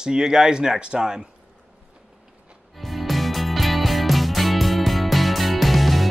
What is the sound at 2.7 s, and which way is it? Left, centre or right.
Music, centre.